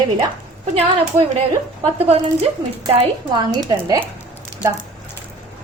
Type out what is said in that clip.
വില. അപ്പൊ ഞാനപ്പോ ഇവിടെ ഒരു 10-15 മിഠായി വാങ്ങിയിട്ടുണ്ട്. ഇതാ.